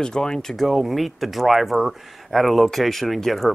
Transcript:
Is going to go meet the driver at a location and get her.